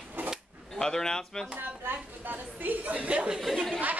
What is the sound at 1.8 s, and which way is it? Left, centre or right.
A woman's voice, right.